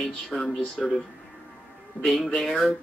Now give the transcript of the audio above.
From just sort of being there.